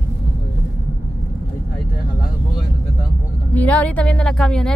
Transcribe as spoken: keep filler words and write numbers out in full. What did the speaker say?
Ahí, ahí te jalás un poco y respetas un poco también. Mira, ahorita viene la camioneta.